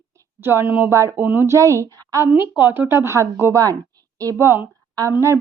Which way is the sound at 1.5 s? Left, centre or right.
Right.